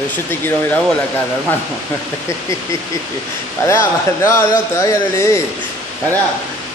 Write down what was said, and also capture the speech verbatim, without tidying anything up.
Pero yo te quiero ver a vos la cara, hermano. Pará, pará, no, no, todavía no le di. Pará.